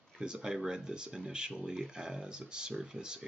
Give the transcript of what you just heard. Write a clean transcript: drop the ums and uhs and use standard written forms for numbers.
Because I read this initially as surface